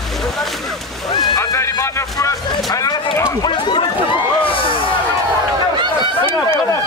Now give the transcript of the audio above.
As hy die man nou voor, hy loop op.